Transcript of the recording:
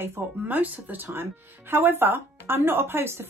For most of the time. However, I'm not opposed to